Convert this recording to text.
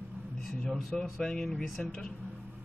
This is also showing in vCenter.